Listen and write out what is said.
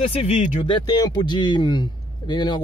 Esse vídeo der tempo de